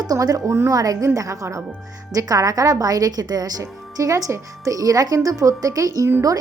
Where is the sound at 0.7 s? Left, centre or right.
Right.